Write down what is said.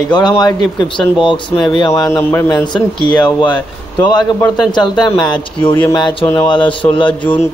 और हमारे description box में भी हमारा नंबर मेंशन किया हुआ है। तो अब आगे बढ़ते हैं, चलते हैं मैच की ओर। ये मैच होने वाला है 16 जून।